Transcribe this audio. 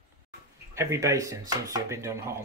Every basin seems to have been done hot on.